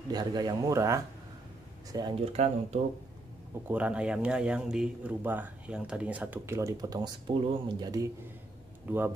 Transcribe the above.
Di harga yang murah, saya anjurkan untuk ukuran ayamnya yang dirubah, yang tadinya 1 kilo dipotong 10 menjadi 12.